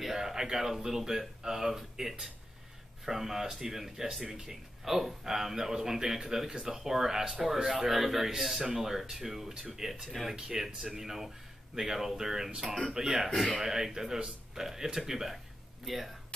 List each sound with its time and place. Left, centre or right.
0.0 s speech: centre
9.5 s speech: right; by 16.2 s centre